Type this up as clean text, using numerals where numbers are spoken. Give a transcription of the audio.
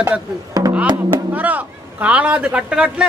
ಆ ಪ್ರಕಾರ ಕಾಳಾದ ಕಟ್ಟಗಟ್ಲೆ.